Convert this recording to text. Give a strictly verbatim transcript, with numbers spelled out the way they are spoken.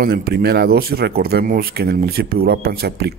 En primera dosis, recordemos que en el municipio de Uruapan se aplicó